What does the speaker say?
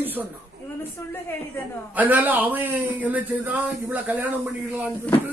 சொன்னான். ಇವನು ಸುಳ್ಳು ಹೇಳಿದನು. அதனால அவன் என்ன செய்தான், இவளை கல்யாணம் பண்ணிக்கலாம்னு சொல்லிட்டு.